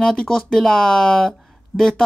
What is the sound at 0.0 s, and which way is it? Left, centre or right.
Speech, centre.